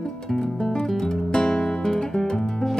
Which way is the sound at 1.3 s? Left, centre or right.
Centre.